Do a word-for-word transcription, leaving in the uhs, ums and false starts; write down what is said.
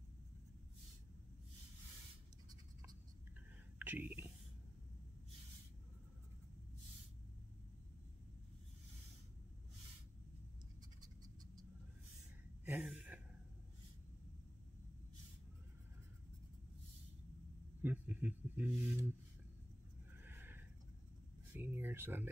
G N. Senior Sunday.